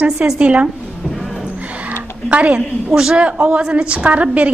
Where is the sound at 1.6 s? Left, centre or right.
Right.